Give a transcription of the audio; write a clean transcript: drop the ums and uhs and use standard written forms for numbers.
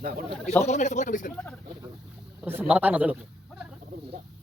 মামা পায় না।